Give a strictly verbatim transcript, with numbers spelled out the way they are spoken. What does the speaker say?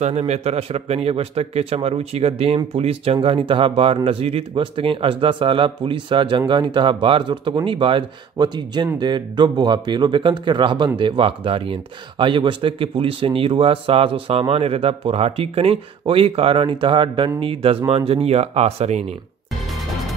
مہتر اشرف غنی گوشتگ کہ چہ مروچیگا دیم پولیس جنگانی تہا بار نزیریت۔ گوستگیں ہژدہ سالہ پولیس جنگانی تہا بار زرتگ و نی باید وتی جند ڈبوہا پیلو بکنت کہ راہبند واکداری انت۔ آئی گوشتگ کہ پولیس نیروا ساز و سامان ردا پرہاٹی کنیں و اے کارانی تہا ڈنی دزمانجنی آسرینیں۔